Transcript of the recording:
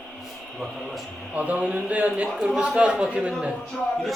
Bir bakarlar şimdi. Adam önünde ya, net görmesi lazım hakemin de. Bir de